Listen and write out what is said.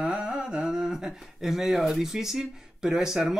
Es medio difícil, pero es hermoso.